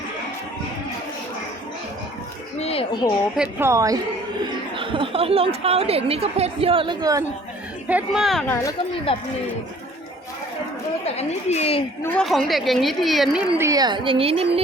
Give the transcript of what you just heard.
นี่โอ้โห เพชรพลอย รองเท้าเด็กนี่ก็เพชรเยอะเหลือเกิน เพชรมากอ่ะ แล้วก็มีแบบนี้ เออแต่อันนี้ดีนึกว่าของเด็กอย่างนี้ดีอ่ะนิ่มดีอ่ะ อย่างนี้นิ่มๆ